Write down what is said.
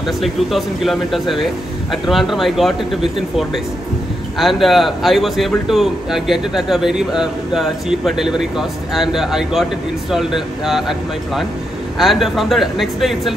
That's like 2000 kilometers away. At Trivandrum, I got it within 4 days. And I was able to get it at a very cheap delivery cost, and I got it installed at my plant. And from the next day itself,